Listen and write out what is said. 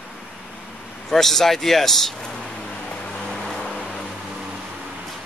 Versus IDS.